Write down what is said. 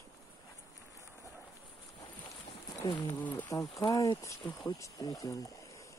Они его толкают, что хочет, то и делает.